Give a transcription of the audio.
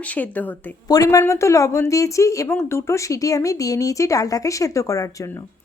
সেদ্ধ হতে। পরিমাণ মতো লবণ দিয়েছি এবং দুটো সিটি আমি দিয়ে নিয়েছি ডালটাকে সেদ্ধ করার জন্য।